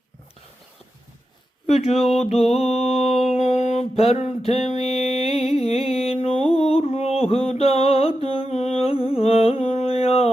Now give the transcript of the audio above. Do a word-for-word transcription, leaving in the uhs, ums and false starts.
Vücudu pertevi nur hudadır.